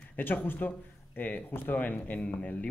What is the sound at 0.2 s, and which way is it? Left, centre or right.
Speech, left.